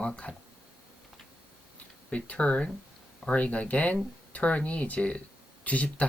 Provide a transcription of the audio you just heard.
정확한. Return, R again, turn이 이제 뒤집다.